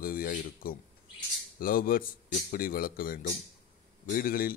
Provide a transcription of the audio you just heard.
உதவியாக இருக்கும். Love birds எப்படி வளர்க்க வேண்டும், வீடுகளில்.